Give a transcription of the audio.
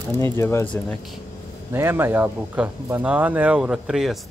A niđe veze neki. Nema jabuka, banane euro 30.